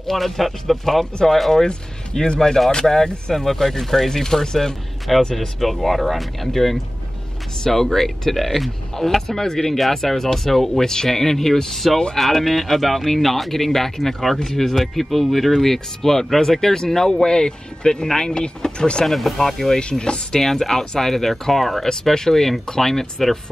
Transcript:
Want to touch the pump, so I always use my dog bags and look like a crazy person. I also just spilled water on me. I'm doing so great today. Last time I was getting gas, I was also with Shane, and he was so adamant about me not getting back in the car because he was like, people literally explode. But I was like, there's no way that 90% of the population just stands outside of their car, especially in climates that are